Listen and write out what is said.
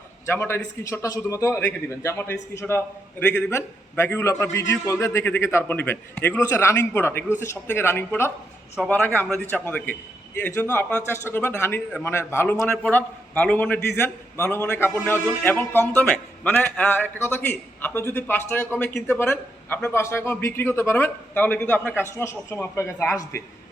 জামাটার স্ক্রিনশটটা শুধুমাত্র রেখে দিবেন, জামাটার স্ক্রিনশটটা রেখে দিবেন, বাকিগুলো আপনার ভিডিও কল দিয়ে দেখে দেখে তারপর নেবেন। এগুলো হচ্ছে রানিং প্রোডাক্ট, এগুলো হচ্ছে সব থেকে রানিং প্রোডাক্ট, সবার আগে আমরা দিচ্ছি আপনাদেরকে। এই জন্য আপনারা চেষ্টা করবেন রানিং মানে ভালো মানের প্রোডাক্ট, ভালো মানের ডিজাইন, ভালো মানের কাপড় নেওয়ার জন্য এবং কম দামে। মানে একটা কথা কি, আপনি যদি 5 টাকা কমে কিনতে পারেন, আপনি 5 টাকা কমে বিক্রি করতে পারবেন, তাহলে কিন্তু আপনার কাস্টমার সবসময় আপনার কাছে আসবে।